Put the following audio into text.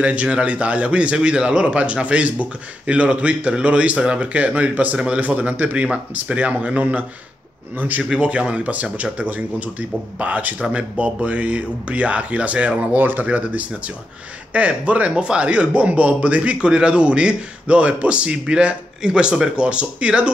Generali Italia. Quindi seguite la loro pagina Facebook, il loro Twitter, il loro Instagram, perché noi vi passeremo delle foto in anteprima. Speriamo che non ci equivochiamo e non gli passiamo certe cose inconsulte, tipo baci tra me e Bob ubriachi la sera una volta arrivati a destinazione. E vorremmo fare io e il buon Bob dei piccoli raduni dove è possibile in questo percorso. I raduni.